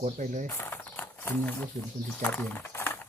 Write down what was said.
กดไปเลย คุณยกบ่ขึ้น คุณสิจับเอง